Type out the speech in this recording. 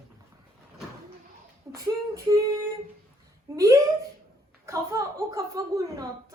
Çünkü bir kafa golünü attı.